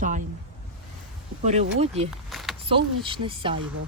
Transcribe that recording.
У переводі сонячне сяйво.